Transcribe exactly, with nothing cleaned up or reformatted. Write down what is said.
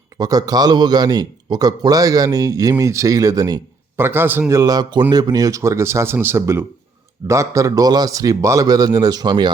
ఒక కాలువ కానీ ఒక కుళాయి కానీ ఏమీ చేయలేదని ప్రకాశం జిల్లా కొండేపి నియోజకవర్గ శాసనసభ్యులు డాక్టర్ డోలా శ్రీ బాలవీరాంజనేయ స్వామి.